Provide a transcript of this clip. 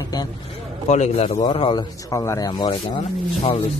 Keyin poliklari bor, holi chixollari ham bor ekan mana. Chixolli.